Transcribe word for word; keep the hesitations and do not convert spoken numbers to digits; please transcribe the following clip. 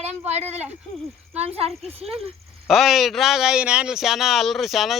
పాడుదిలే మనం సరికిస్తున్నాను. ఓయ్ ఇడ్రాగా ఈ నాయనలు చాలా అల్లరి చాలా.